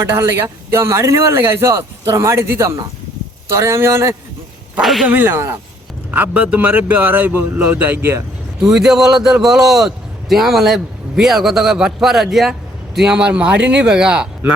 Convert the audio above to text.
টাকার লেগা তুই আমার মাটি নেবার লেগে আইছ, তোর মাটি দিতাম না, তোরে আমি অনেক ভালো জমিলাম আরাম। আব্বা তোমারে বেহারাইব, লও যাই গিয়া। তুই দে বলদের বলদ, তুই আমার বিয়ার কথা কয় ভাত পাড়া দিয়া তুই আমার মাটি নিবে গা। না।